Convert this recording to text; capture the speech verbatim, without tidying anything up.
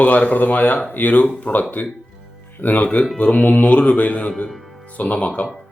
ഉപകാരപ്രദമായ ഈ ഒരു പ്രൊഡക്റ്റ് നിങ്ങൾക്ക് വെറും മുന്നൂറ് രൂപയിൽ നിങ്ങൾക്ക് സ്വന്തമാക്കാം.